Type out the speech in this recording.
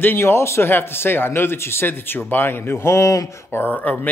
Then you also have to say, I know that you said that you were buying a new home or